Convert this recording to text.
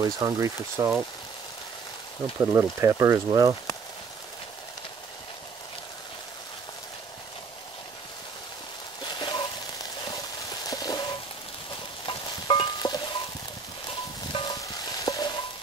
Always hungry for salt. I'll put a little pepper as well.